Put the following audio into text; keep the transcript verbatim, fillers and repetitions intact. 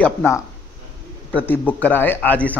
अपना प्रति बुक कराएं आज ही।